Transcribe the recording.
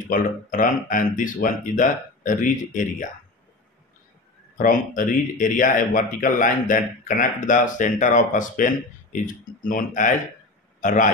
Called run, and this one is the ridge area. From ridge area, a vertical line that connect the center of a span is known as rise.